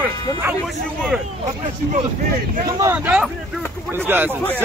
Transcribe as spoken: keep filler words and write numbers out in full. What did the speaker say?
I wish you would. I bet you go to bed. Come on, dog. This guy's insane.